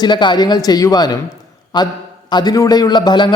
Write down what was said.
ചില കാര്യങ്ങൾ ചെയ്യുവാനും അതിലൂടെയുള്ള ഫലങ്ങൾ.